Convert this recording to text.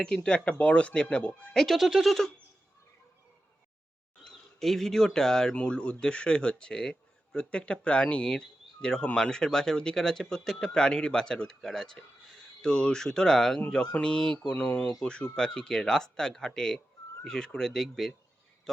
কিন্তু একটা বড় স্নেপ নেব। এই চো চো চো চো। এই ভিডিওটার মূল উদ্দেশ্যই হচ্ছে প্রত্যেকটা প্রাণীর যেরকম মানুষের বাঁচার অধিকার আছে, প্রত্যেকটা প্রাণীরই বাঁচার অধিকার আছে। তো সুতরাং যখনই কোনো পশু পাখিকে রাস্তাঘাটে বিশেষ করে দেখবে।